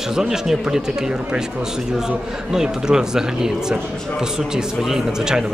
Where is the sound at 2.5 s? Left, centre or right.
Centre.